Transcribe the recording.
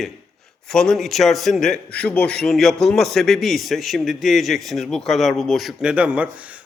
Fanın içerisinde şu boşluğun yapılma sebebi ise, şimdi diyeceksiniz bu kadar bu boşluk neden var?